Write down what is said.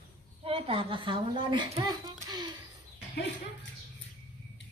เอ้ย ต๋าก็ขาวมาแล้วนะ